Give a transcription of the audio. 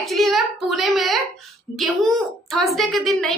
Actually ना पुणे में गेहूं थर्सडे के दिन नहीं।